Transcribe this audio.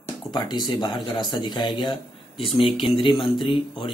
को पार्टी से बाहर का रास्ता दिखाया गया, जिसमें एक केंद्रीय मंत्री और